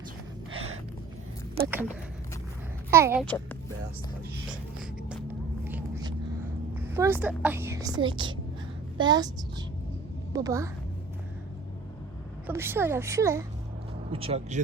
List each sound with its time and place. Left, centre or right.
0.5 s a sound: right
1.6 s speech: right
2.9 s a woman's voice: centre
5.6 s a sound: centre
6.7 s a woman's voice: centre
10.3 s a woman's voice: centre
12.5 s a woman's voice: centre
14.1 s speech: right